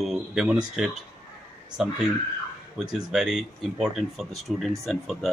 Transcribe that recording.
Demonstrate something which is very important for the students and for the